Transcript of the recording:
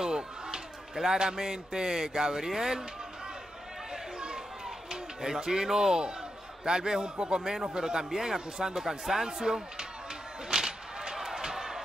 Claramente Gabriel. El chino tal vez un poco menos, pero también acusando cansancio.